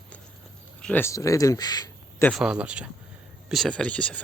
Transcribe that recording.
Restore edilmiş defalarca. Bir sefer, iki sefer.